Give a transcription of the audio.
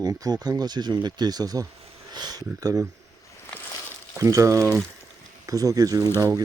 움푹한 것이 좀 몇 개 있어서 일단은 군장 부속이 지금 나오기.